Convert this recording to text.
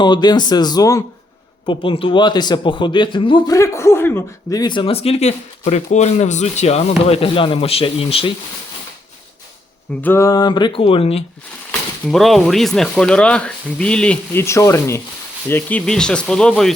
Один сезон попонтуватися, походити. Ну, прикольно! Дивіться, наскільки прикольне взуття. А ну, давайте глянемо ще інший. Да, прикольні. Брав в різних кольорах, білі і чорні. Які більше сподобаються.